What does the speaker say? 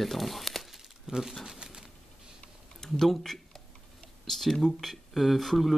Attendre. Hop. Donc, Steelbook Full Glow.